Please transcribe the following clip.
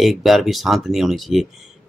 एक बार भी शांत नहीं होनी चाहिए।